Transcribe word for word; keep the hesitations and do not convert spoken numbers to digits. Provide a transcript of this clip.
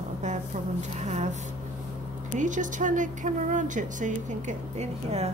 Not a bad problem to have. Can you just turn the camera around it so you can get in here?